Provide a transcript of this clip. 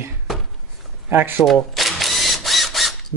Actual.